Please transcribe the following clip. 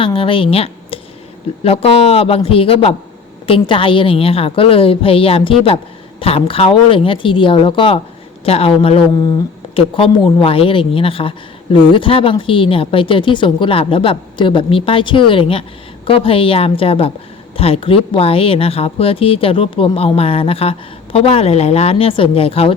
อะไรอย่างเงี้ย แล้วก็บางทีก็แบบเกรงใจอะไรอย่างเงี้ยค่ะ ก็เลยพยายามที่แบบถามเขาอะไรเงี้ยทีเดียวแล้วก็จะเอามาลงเก็บข้อมูลไว้อะไรอย่างงี้นะคะ หรือถ้าบางทีเนี่ยไปเจอที่สวนกุหลาบแล้วแบบเจอแบบมีป้ายชื่ออะไรเงี้ย ก็พยายามจะแบบถ่ายคลิปไว้นะคะ เพื่อที่จะรวบรวมเอามานะคะ เพราะว่าหลาย ๆ ร้านเนี่ยส่วนใหญ่เขา